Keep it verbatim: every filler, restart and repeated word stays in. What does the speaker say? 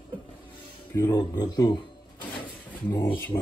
Пирог готов. Ну вот, смотрите.